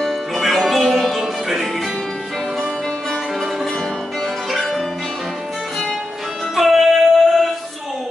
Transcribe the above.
No meu mundo pequenino. Penso.